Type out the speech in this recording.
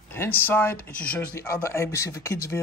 And inside, it just shows the other ABC for Kids